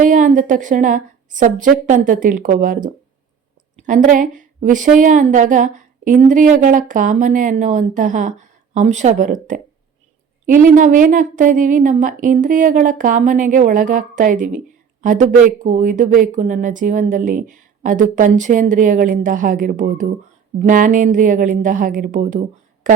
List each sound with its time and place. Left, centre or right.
0.0 s a woman's voice: right